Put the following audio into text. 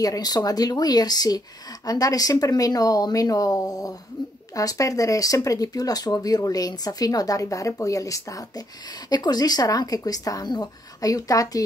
Insomma, diluirsi, andare sempre meno, a sperdere sempre di più la sua virulenza fino ad arrivare poi all'estate. E così sarà anche quest'anno, aiutati.